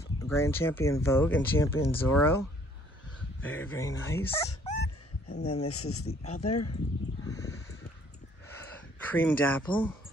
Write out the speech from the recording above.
Grand Champion Vogue and Champion Zorro. Very, very nice. And then this is the other Cream Dapple.